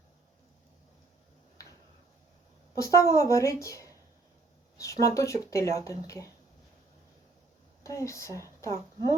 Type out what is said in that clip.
Поставила варити шматочок телятинки. Та й все. Так.